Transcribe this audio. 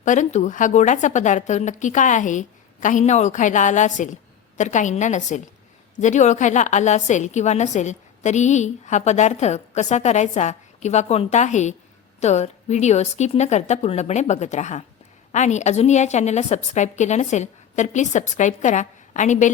परंतु हा गोडाचा पदार्थ नक्की काय आहे, काहींना ओळखायला आला असेल तर काहींना नसेल. जरी ओळखायला आला असेल किंवा नसेल तरीही हा पदार्थ कसा करायचा किंवा कोणता आहे तर व्हिडिओ स्किप न करता पूर्णपणे बघत राहा. आणि अजूनही या चॅनलला सबस्क्राईब केलं नसेल तर प्लीज सबस्क्राईब करा आणि बेल.